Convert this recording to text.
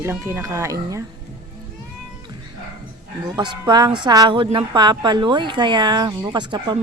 Lang kinakain niya. Bukas pa ang sahod ng Papaloy, kaya bukas ka pa.